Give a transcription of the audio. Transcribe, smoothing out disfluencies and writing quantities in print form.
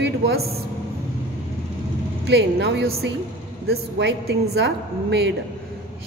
Was plain. Now you see this white things are made.